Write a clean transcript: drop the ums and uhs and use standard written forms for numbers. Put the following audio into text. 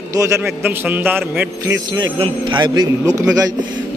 2000 में एकदम शानदार मेट फिनिश में एकदम फैब्रिक लुक में गाइस।